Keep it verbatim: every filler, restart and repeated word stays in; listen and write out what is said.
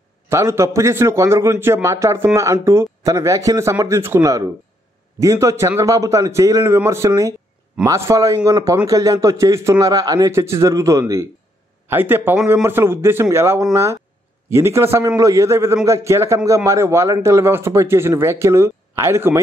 తాను తప్పు చేసిన కొందరి గురించే మాట్లాడుతున్నా అంటూ తన వ్యాఖ్యల్ని సమర్థించుకున్నారు. దీంతో చంద్రబాబు తాను చేయలేని విమర్శల్ని మాస్ ఫాలోయింగ్ ఉన్న పవన్ కళ్యాణ్తో చేయిస్తున్నారా అనే చర్చ జరుగుతోంది. అయితే పవన్ విమర్శల ఉద్దేశం ఎలా ఉన్నా ఎన్నికల సమయంలో ఏదో విధంగా కీలకంగా మారే వాలంటీర్ల వ్యవస్థపై చేసిన వ్యాఖ్యలు ఆయనకు.